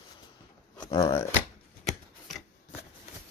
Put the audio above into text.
All right.